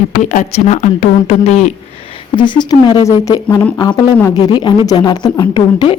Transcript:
చెప్పి అర్చన అంటూ ఉంటుంది. రిజిస్టర్ మ్యారేజ్ అయితే మనం ఆపలేమా గిరి అని జనార్దన్ అంటూ ఉంటే.